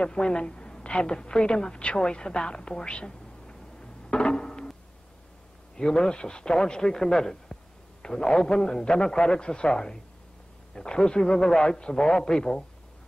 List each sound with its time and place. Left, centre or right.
0.0 s a woman's voice: left
5.8 s a man's voice: centre